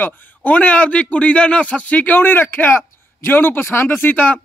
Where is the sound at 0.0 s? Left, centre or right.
Left.